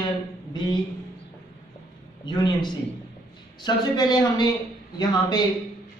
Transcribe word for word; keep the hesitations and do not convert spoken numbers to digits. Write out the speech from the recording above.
B union C. सबसे पहले हमने यहाँ पे।